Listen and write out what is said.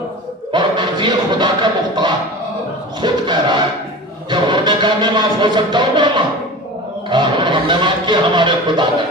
और मर्जी खुदा का मुख्तार खुद कह रहा है। जब उन्होंने कहा मैं माफ हो सकता हूँ मामा, कहा हमने माफ किया, हमारे खुदा ने।